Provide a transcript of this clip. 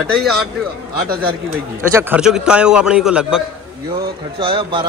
कटाई 8,000 की भाई। अच्छा, खर्चो कितना आया होगा अपने को लगभग? यो खर्चो आया 12।